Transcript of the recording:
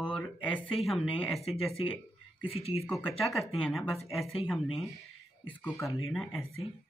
और ऐसे ही हमने ऐसे जैसे किसी चीज़ को कच्चा करते हैं ना, बस ऐसे ही हमने इसको कर लेना ऐसे।